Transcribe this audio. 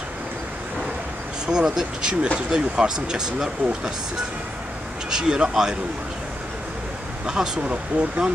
Sonra da 2 metrdə yuxarısını kəsirlər, orta hissəsini. İki yerə ayırırlar. Daha sonra oradan.